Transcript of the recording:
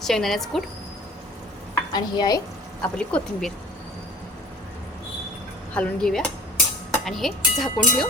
शेंगदाण्याचं कूट आणि हे आहे आपली कोथिंबीर. हलवून घेऊया आणि हे झाकून ठेवू.